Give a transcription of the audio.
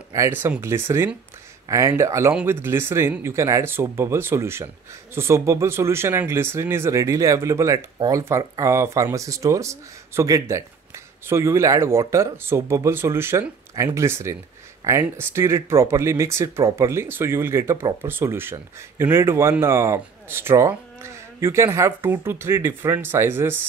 Add some glycerin, and along with glycerin you can add soap bubble solution. So soap bubble solution and glycerin is readily available at all pharmacy stores, so get that. So you will add water, soap bubble solution and glycerin and stir it properly, mix it properly, so you will get a proper solution. You need one straw. You can have 2 to 3 different sizes.